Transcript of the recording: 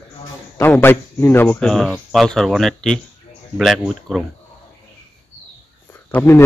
Tamo bike nini abo khe? Pulsar 180 black with chrome. Tabuk nini.